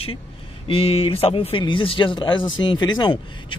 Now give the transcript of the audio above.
E eles estavam felizes esses dias atrás, assim, felizes não.